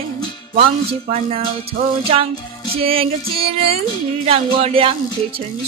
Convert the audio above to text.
忘记烦恼惆怅，选个节日让我两腿成。